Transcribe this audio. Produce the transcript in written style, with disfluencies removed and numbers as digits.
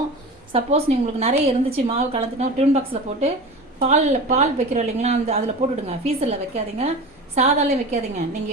Suppose உங்களுக்கு நிறைய இருந்துச்சு மாவு கலந்துட்டா டிஃபன் பாக்ஸில் போட்டு பால் வைக்கிறோம் இல்லைங்களா, அந்த அதில் போட்டுவிடுங்க. ஃப்ரீசரில் வைக்காதீங்க, சாதாலே வைக்காதீங்க. நீங்கள்.